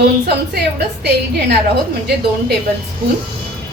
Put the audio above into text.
2 चमचे एवढंच तेल घेणार आहोत, म्हणजे 2 टेबलस्पून.